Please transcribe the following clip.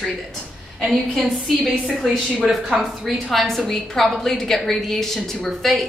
Treated. And you can see basically she would have come 3 times a week probably to get radiation to her face.